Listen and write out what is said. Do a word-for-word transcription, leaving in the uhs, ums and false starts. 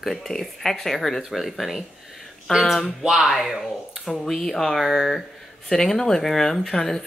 Good taste. Actually, I heard it's really funny. It's Um, wild. We are sitting in the living room trying to